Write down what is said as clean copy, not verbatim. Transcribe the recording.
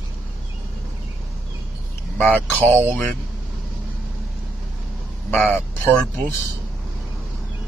My calling, my purpose.